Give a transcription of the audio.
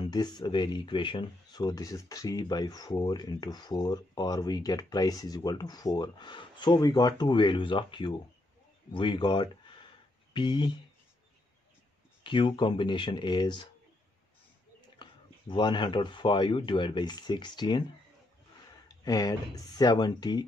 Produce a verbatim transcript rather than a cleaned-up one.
This very equation. So this is three by four into four, or we get price is equal to four. So we got two values of Q. We got P Q combination is one hundred five divided by sixteen and seventy.